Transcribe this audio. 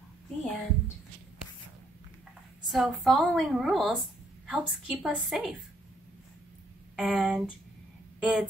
The end. So following rules helps keep us safe. And it's